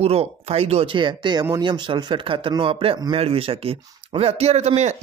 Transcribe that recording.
ફાયદો છે તે એમોનિયમ સલ્ફેટ ખાતરનો આપણે મેળવી શકીએ. હવે અત્યારે તમે